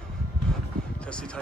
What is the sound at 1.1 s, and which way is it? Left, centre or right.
Speech, centre.